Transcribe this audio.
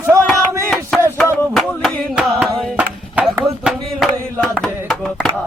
আমি সেসব ভুলি নাই, এখন তুমি রইলা যে কোথায়?